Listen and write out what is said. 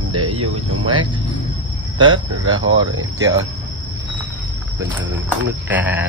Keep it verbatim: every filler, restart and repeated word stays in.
Để vô cho mát. Tết rồi ra hoa rồi em chơi. Bình thường uống nước trà.